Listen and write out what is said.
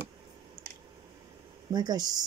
My gosh.